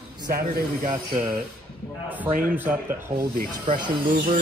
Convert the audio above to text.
Saturday we got the frames up that hold the expression louvers.